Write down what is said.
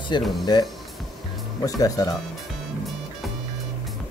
してるんで、もしかしたら。